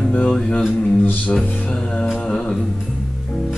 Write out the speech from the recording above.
Millions of fans.